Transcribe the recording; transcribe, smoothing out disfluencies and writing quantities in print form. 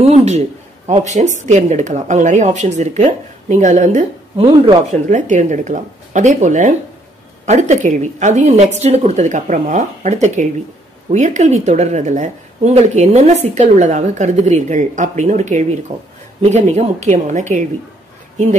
3 options தேர்ந்தெடுக்கலாம். அங்க நிறைய ஆப்ஷன்ஸ் இருக்கு, நீங்க அதுல வந்து 3 ஆப்ஷன்ஸ்ல தேர்ந்தெடுக்கலாம். அதே போல அடுத்த கேள்வி, அதையும் நெக்ஸ்ட்னு கொடுத்ததுக்கு அப்புறமா அடுத்த கேள்வி, உயர்கல்வி தொடர்றதுல உங்களுக்கு என்னென்ன சிக்கல் உள்ளதாக கருதுகிறீர்கள் அப்படின்னு ஒரு கேள்வி இருக்கும். மிக மிக முக்கியமான கேள்வி. இந்த